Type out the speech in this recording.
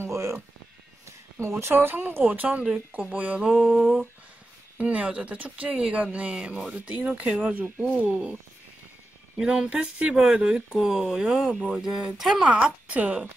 거예요. 뭐 5,000원, 상품권 5,000원도 있고 뭐 여러 있네요. 어쨌든 축제 기간에 뭐 어쨌든 이렇게 해가지고 이런 페스티벌도 있고요. 뭐 이제 테마 아트.